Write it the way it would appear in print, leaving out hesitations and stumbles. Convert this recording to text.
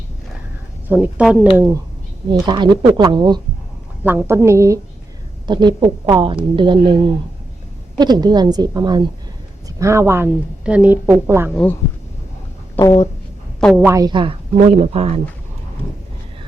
ส่วนอีกต้นหนึ่งนี่ค่ะ อันนี้ปลูกหลังต้นนี้ ต้นนี้ปลูกก่อนเดือนหนึ่ง ไม่ถึงเดือนสิประมาณ15 วัน เดือนนี้ปลูกหลัง โตโตไวค่ะมะม่วงหิมพานต์